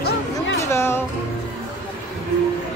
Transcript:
Dankjewel.